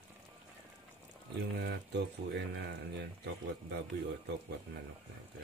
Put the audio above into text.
Yung tofu and ano yan, tokwat baboy o tokwat manok na.